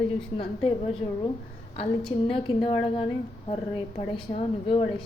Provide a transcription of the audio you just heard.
చూసిందంతా ఎవరు చూడరు. వాళ్ళు చిన్నగా కింద పడగానే అర్రే పడేసినావా, నువ్వే పడేసినావా.